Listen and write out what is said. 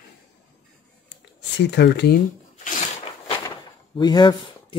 C13. We have